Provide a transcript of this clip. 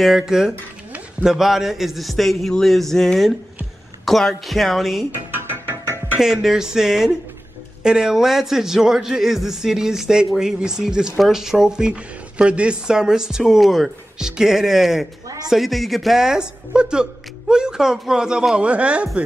America. Nevada is the state he lives in. Clark County, Henderson, and Atlanta, Georgia is the city and state where he received his first trophy for this summer's tour. Shkede. So you think you can pass? What the? Where you come from? Talk about what happened?